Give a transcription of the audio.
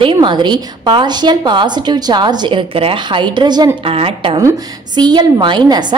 அதே மாதிரி partial positive charge இருக்கிற hydrogen atom Cl-